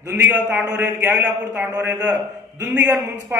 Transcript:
Dundigal తాండో రేద్, గ్యాగిలాపూర్ తాండో రేద్, Dundigal municipality.